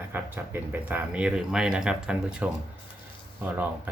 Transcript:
นะครับ จะเป็นไปตามนี้หรือไม่นะครับท่านผู้ชม ก็ลองไป